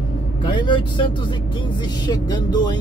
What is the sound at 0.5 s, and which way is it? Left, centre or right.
Speech, centre.